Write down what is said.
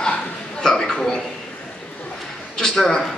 That'd be cool. Just